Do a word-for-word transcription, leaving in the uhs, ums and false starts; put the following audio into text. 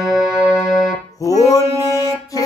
Holi.